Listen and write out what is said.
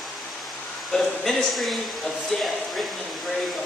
But if the ministry of death written and engraved on